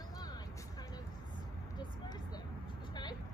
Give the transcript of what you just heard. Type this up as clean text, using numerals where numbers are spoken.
Line, kind of disperse them, okay?